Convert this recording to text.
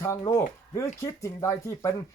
ทางโลก หรือคิดสิ่งใดที่เป็น